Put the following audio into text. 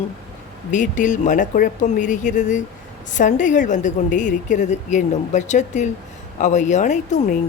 வீட்டில் மனக்குழப்பம் இருக்கிறது, சண்டைகள் வந்து கொண்டே இருக்கிறது என்னும் பட்சத்தில் அவை அனைத்தும் நீங்கும்.